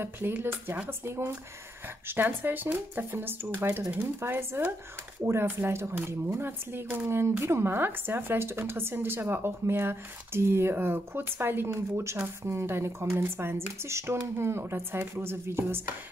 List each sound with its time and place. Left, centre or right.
0.0 s speech: right
11.7 s speech: right